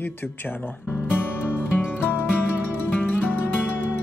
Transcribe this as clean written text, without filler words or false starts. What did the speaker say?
YouTube channel.